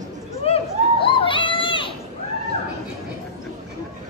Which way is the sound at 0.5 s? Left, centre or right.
Left.